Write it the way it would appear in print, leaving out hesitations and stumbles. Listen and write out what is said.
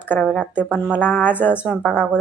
करावी लागते. पण मला आज स्वयंपाक अगोदर.